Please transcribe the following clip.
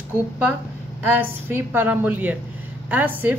Desculpa، آسفة، para mulher، آسف.